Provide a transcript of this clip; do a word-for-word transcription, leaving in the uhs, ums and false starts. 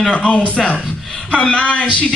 Her own self. Her mind, she